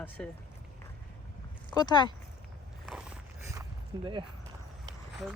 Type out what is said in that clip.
আছে। কোথায়?